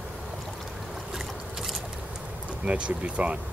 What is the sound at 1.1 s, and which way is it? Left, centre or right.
Boat, centre.